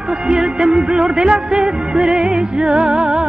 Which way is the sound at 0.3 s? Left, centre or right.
Right.